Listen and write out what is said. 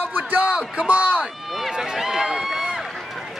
Up with Doug, come on!